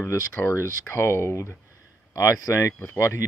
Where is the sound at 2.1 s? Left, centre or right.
Left.